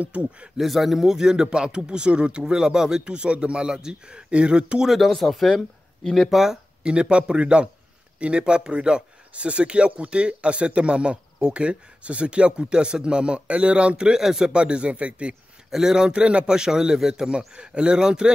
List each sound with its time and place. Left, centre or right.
0.0 s a man's voice: right
0.6 s speech: centre; by 4.8 s right
4.8 s speech: centre
6.0 s speech: centre
6.3 s a man's voice: centre
6.8 s speech: right
14.2 s a man's voice: centre
14.5 s speech: right
15.7 s a man's voice: centre